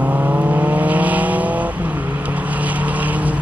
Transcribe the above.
(no speech)